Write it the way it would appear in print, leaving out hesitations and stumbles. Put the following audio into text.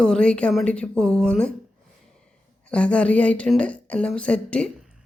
ചോറ് കഴിക്കാൻ വേണ്ടിയിട്ട് പോകുമെന്ന്. ആ കറിയായിട്ടുണ്ട്, എല്ലാം സെറ്റ്.